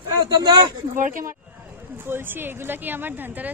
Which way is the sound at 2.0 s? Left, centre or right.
Right.